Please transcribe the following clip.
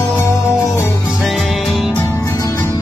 All the same.